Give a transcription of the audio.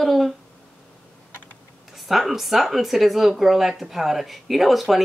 Little something something to this little Girlactik powder. You know what's funny?